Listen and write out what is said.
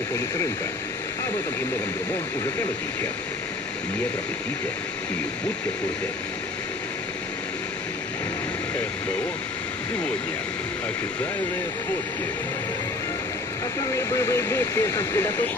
Уходит с рынка. Об этом и многом другом уже прямо сейчас. Не пропустите и будьте в курсе. СВО сегодня. Официальные сводки. Основные боевые действия сосредоточены.